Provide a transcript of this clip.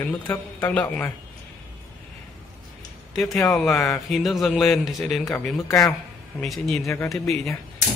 Mức thấp tác động này. Tiếp theo là khi nước dâng lên thì sẽ đến cảm biến mức cao. Mình sẽ nhìn xem các thiết bị nhé.